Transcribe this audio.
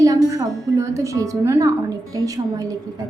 সবগুলো, তো সেই জন্য না অনেকটাই সময় লেগে গেছে।